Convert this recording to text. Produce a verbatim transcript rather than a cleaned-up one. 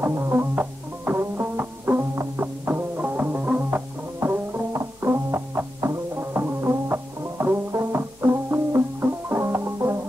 (no speech)